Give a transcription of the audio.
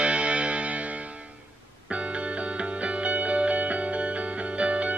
(no speech)